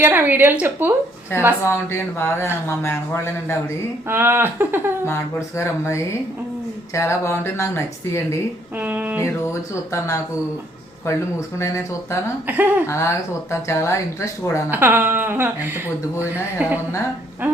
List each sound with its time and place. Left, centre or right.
0.0 s speech: right
1.3 s speech: left
4.1 s speech: right
5.0 s speech: left
8.8 s speech: right
9.2 s speech: left
12.5 s speech: right
12.9 s speech: left
14.7 s speech: right